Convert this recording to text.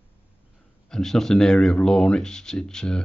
And it's not an area of lawn, it's